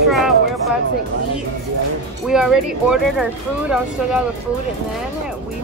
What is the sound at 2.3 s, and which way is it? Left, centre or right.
Speech, centre.